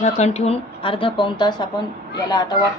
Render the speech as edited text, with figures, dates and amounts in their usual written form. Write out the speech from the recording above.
झाकण ठेवून अर्धा पाऊण तास आपण याला आता वाफ.